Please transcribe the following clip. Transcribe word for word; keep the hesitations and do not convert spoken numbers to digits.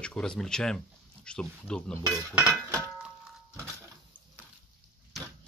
Размельчаем, чтобы удобно было кушать.